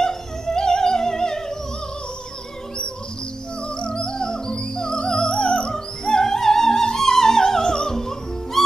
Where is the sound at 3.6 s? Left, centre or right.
Left.